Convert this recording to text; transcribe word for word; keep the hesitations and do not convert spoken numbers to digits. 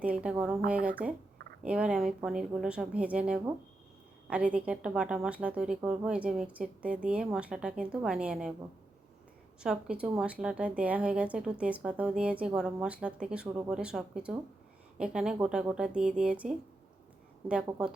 তেলটা গরম হয়ে গেছে, এবারে আমি পনিরগুলো সব ভেজে নেব। আর এদিকে একটা বাটা মশলা তৈরি করব। এই যে মিক্সিতে দিয়ে মশলাটা কিন্তু বানিয়ে নেব। সব কিছু মশলাটা দেয়া হয়ে গেছে, একটু তেজপাতাও দিয়েছি, গরম মশলার থেকে শুরু করে সব কিছু এখানে গোটা গোটা দিয়ে দিয়েছি। দেখো কত।